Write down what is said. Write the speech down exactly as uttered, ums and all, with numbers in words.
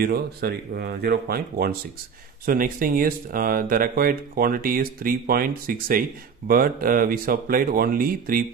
Sorry uh, zero point one six. So next thing is uh, the required quantity is three point six eight, but uh, we supplied only three.